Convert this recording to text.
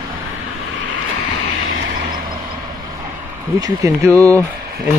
Which we can do in.